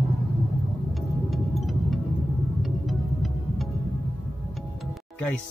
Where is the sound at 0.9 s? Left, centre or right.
Centre.